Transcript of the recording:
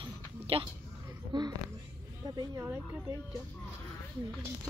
Cho. Ta bé nhỏ lấy cái bé cho.